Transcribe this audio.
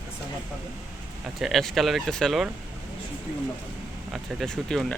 আচ্ছা, ash colour একটা সালোয়ার। আচ্ছা, এটা সুতি ওড়না।